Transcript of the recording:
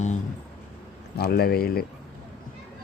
நல்ல வெயில்.